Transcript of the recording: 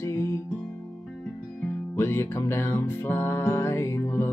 Will you come down flying low?